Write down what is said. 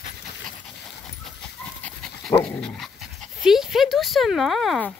Fille, fais doucement.